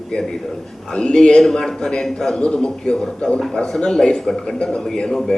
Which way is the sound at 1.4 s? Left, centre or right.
Centre.